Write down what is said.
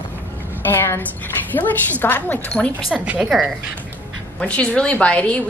And I feel like she's gotten like 20% bigger. When she's really bitey,